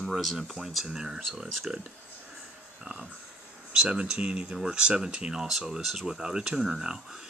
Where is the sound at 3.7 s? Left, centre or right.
Centre.